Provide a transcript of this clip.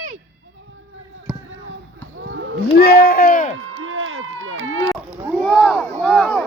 Є!